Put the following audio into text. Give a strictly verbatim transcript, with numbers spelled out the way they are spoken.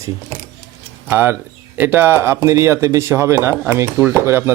আর এটা আপনার ইয়াতে বেশি হবে না, আমি একটু উল্টা করে আপনার।